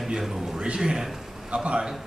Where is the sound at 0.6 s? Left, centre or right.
Right.